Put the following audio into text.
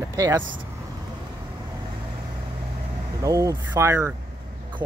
The past, an old fire.